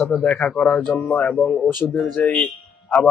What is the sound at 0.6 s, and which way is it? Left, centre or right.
Speech, left.